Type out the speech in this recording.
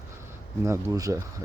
Na górze.